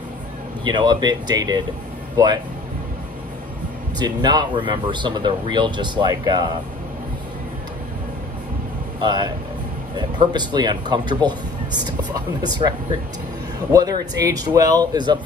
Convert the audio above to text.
you know, a bit dated, but did not remember some of the real just like purposefully uncomfortable stuff on this record. Whether it's aged well is up